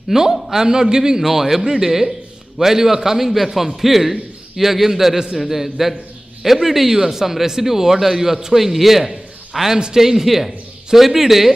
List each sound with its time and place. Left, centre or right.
0.1 s a man's voice: centre
1.2 s a man's voice: centre